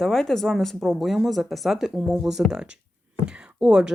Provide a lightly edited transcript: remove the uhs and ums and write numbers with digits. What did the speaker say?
Давайте з вами спробуємо записати умову задачі. Отже,